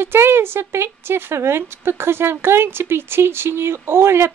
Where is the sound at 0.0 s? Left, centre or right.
Right.